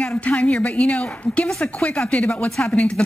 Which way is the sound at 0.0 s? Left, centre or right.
Left.